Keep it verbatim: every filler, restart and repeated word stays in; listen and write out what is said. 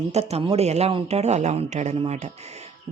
తమ్ముడు ఎలా ఉంటాడో అలా ఉంటాడనమాట.